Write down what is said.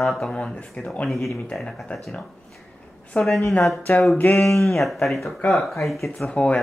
なと思うんですけど、おにぎりみたいな形の。それになっちゃう原因やったりとか、解決法や。